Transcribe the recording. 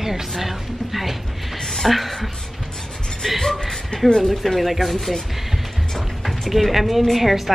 Hairstyle. Hi. Everyone looks at me like I'm insane. I gave Emmy a new hairstyle.